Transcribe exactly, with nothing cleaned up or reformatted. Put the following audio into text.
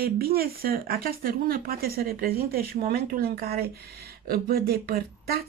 E bine să, această rună poate să reprezinte și momentul în care vă depărtați.